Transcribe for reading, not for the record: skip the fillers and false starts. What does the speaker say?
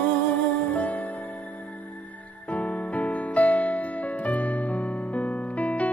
(no speech)